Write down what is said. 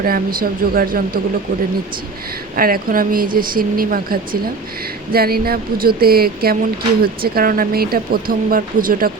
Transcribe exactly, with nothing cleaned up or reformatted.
আমি সব জোগাড় যন্ত্রগুলো করে নিচ্ছি। আর এখন আমি এই যে সিন্নি মাখাচ্ছিলাম, জানি না পুজোতে কেমন কি হচ্ছে, কারণ আমি এটা প্রথমবার পুজোটা।